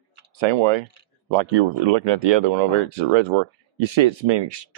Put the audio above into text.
Same way, like you were looking at the other one over here, it's a reservoir. You see it's being